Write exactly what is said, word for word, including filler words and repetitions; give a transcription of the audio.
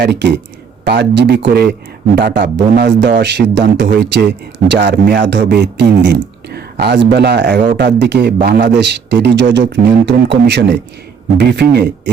পাঁচ জিবি করে data bonus দেওয়ার সিদ্ধান্ত হয়েছে, যার মেয়াদ হবে তিন দিন। আজ বেলা এগারোটার দিকে বাংলাদেশ টেলিযোগাযোগ নিয়ন্ত্রণ কমিশনে ব্রিফিংয়ে।